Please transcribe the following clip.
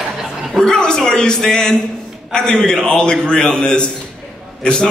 Regardless of where you stand, I think we can all agree on this. If